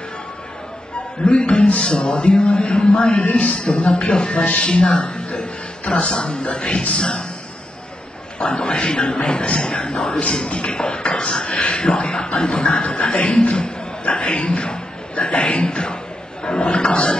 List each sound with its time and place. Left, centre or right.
1.2 s a man's voice: left
8.4 s a man's voice: left